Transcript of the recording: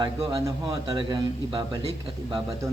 Ano ho, talagang ibabalik at ibabato.